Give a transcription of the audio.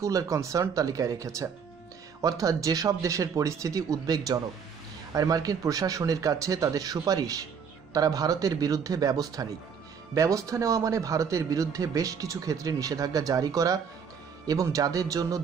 Particular concern তালিকায় রেখেছে, অর্থাৎ যেসব দেশের পরিস্থিতি উদ্বেগজনক। আর মার্কিন প্রশাসনের কাছে তাদের সুপারিশ, তারা ভারতের বিরুদ্ধে ব্যবস্থা নিক। ব্যবস্থা নেওয়া মানে ভারতের বিরুদ্ধে বেশ কিছু ক্ষেত্রে নিষেধাজ্ঞা জারি করা এবং যাদের জন্য।